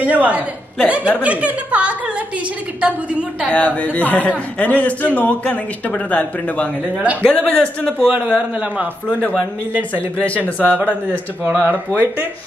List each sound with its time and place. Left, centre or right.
0.0 s speech: right
3.4 s a man's voice: centre
7.0 s speech: centre
7.2 s speech: centre
8.0 s speech: centre
9.9 s a man's voice: left
10.8 s speech: right